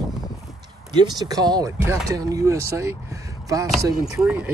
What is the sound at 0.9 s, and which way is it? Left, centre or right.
Speech, centre.